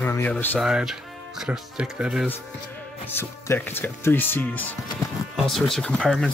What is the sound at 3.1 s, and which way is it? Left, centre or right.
Speech, left.